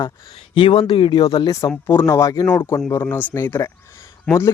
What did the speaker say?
ಈ ಒಂದು ವಿಡಿಯೋದಲ್ಲಿ ಸಂಪೂರ್ಣವಾಗಿ ನೋಡ್ಕೊಂಡು ಬರೋಣ ಸ್ನೇಹಿತರೆ. ಮೊದಲಿಗೆ.